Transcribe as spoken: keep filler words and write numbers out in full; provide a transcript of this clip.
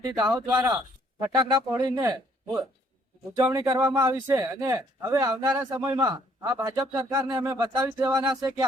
દાહોદ દ્વારા ફટાકડા ફોડીને ઉ- ઉજવણી કરવામાં આવી છે અને હવે આવનારા સમયમાં આ ભાજપ સરકારને અમે બતાવી દેવાના છે કે.